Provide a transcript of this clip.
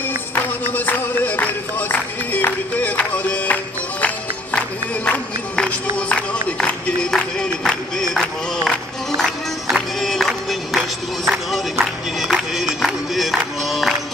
Zistana mesare berfa spî û tê xare. Xemêlandin deşt û zinar kengê bi xêr tu bê bihar. Xemêlandin deşt û zinar kengê bi xêr tu bê bihar.